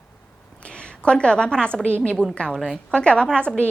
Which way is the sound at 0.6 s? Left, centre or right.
Left.